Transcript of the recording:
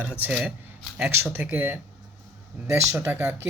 হচ্ছে 100 থেকে 150 টাকা।